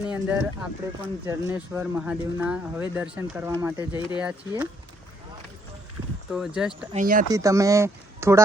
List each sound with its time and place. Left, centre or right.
0.0 s speech: centre
6.3 s speech: centre
6.9 s speech: right
7.3 s speech: centre